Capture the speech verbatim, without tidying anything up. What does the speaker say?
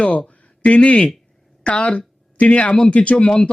তিনি তার তিনি এমন কিছু মন্তব্য।